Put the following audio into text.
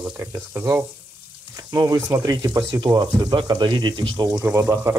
Как я сказал. Но вы смотрите по ситуации, да, когда видите, что уже вода хорошо.